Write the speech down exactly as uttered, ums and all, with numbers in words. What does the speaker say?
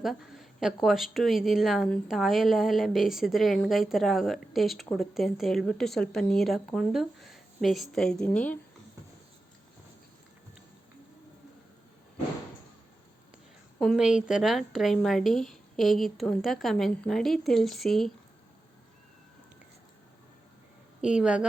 ಯಾಕೋ ಅಷ್ಟು ಇದಿಲ್ಲ ಅಂತ ಆಯಲಲ್ಲೇ ಬೇಯಿಸಿದ್ರೆ ಎಣ್ಗಾಯಿ ಥರ ಟೇಸ್ಟ್ ಕೊಡುತ್ತೆ ಅಂತ ಹೇಳ್ಬಿಟ್ಟು ಸ್ವಲ್ಪ ನೀರು ಹಾಕ್ಕೊಂಡು ಬೇಯಿಸ್ತಾಯಿದ್ದೀನಿ. ಒಮ್ಮೆ ಈ ಥರ ಟ್ರೈ ಮಾಡಿ ಹೇಗಿತ್ತು ಅಂತ ಕಮೆಂಟ್ ಮಾಡಿ ತಿಳಿಸಿ. ಇವಾಗ.